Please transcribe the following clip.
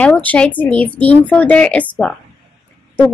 I will try to leave the info there as well. The